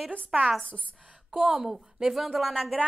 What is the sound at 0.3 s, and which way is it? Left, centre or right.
A woman's voice, centre.